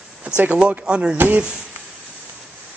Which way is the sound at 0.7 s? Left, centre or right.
Right.